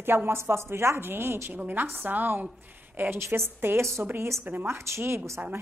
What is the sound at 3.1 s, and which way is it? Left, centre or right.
Speech, right.